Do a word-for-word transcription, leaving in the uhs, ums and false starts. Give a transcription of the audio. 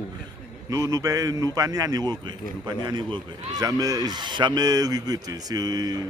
Nous, nous, nous pas ni ni regret, nous pas ni ni regret. Jamais, jamais regretté. C'est.